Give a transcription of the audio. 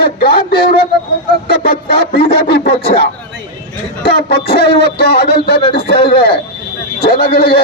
ಗಾಂಧಿಯವರನ್ನ ಕೊಂದಂತ ಪಕ್ಷ ಬಿಜೆಪಿ ಪಕ್ಷ. ಇಂಥ ಪಕ್ಷ ಇವತ್ತು ಆಡಳಿತ ನಡೆಸ್ತಾ ಇದೆ ಜನಗಳಿಗೆ.